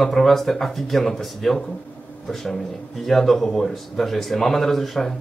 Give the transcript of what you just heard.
Провести офігенну посиделку, пиши мені. Я договорюсь, даже если мама не разрешає.